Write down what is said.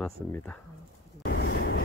놨습니다.